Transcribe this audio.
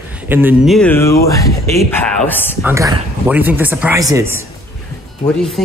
In the new ape house. Angara, what do you think the surprise is? What do you think?